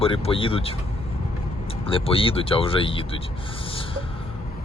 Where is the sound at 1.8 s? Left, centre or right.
Centre.